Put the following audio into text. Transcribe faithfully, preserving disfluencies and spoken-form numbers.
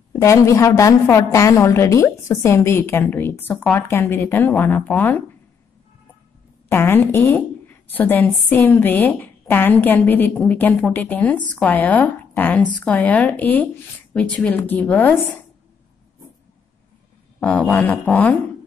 Then we have done for tan already, so same way you can do it. So cot can be written one upon tan A. So then same way tan can be written, we can put it in square, tan square A, which will give us uh, one upon.